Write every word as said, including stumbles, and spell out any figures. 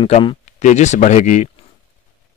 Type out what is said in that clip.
Income तेज़ी से बढ़ेगी।